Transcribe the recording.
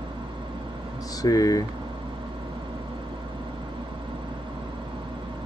Let's see.